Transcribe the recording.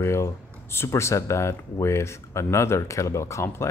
We'll superset that with another kettlebell complex.